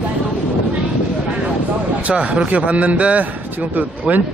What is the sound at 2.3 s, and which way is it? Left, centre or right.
Speech, right.